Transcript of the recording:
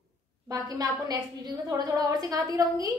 बाकी मैं आपको नेक्स्ट वीडियो में थोड़ा थोड़ा और सिखाती रहूंगी।